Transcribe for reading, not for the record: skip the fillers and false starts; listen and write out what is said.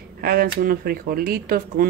Háganse unos frijolitos con